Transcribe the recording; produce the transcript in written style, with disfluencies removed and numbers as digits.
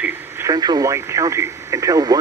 Central White County, until 1.